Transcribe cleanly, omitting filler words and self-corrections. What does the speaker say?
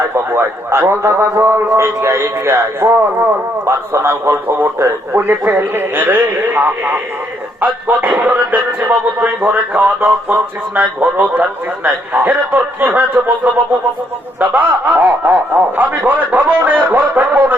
আয় বাবু আয়, আয়। বল দাদা বল। এদিকে আয়, এদিকে আয়। বল। পার্সোনাল গল্প বটে। বলে ফেল। হ্যাঁ রে। আজ কদিন ধরে দেখছি বাবু তুই ঘরে খাওয়া দাওয়া করছিস নাই, ঘরেও থাকছিস নাই। হেরে তোর কি হয়েছে বলতো বাবু? দাদা আমি ঘরে খাবো না, ঘরে থাকবো না।